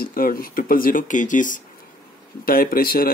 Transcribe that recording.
000 kgs. Tire pressure.